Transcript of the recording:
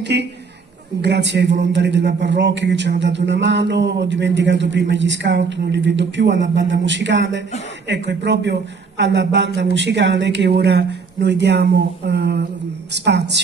Grazie ai volontari della parrocchia che ci hanno dato una mano, ho dimenticato prima gli scout, non li vedo più, alla banda musicale. Ecco, è proprio alla banda musicale che ora noi diamo spazio.